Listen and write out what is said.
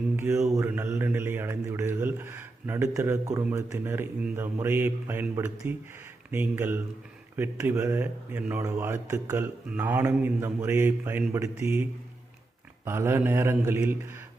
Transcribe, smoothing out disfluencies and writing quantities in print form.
எங்கேயோ ஒரு நல்ல நிலையை அடைந்து விடுவீர்கள். நடுத்தர குடும்பத்தினர் இந்த முறையை பயன்படுத்தி நீங்கள் வெற்றி பெற என்னோடய வாழ்த்துக்கள். நானும் இந்த முறையை பயன்படுத்தி பல நேரங்களில்.